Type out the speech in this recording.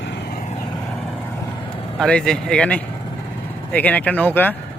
আর এই যে এখানে এখানে একটা নৌকা।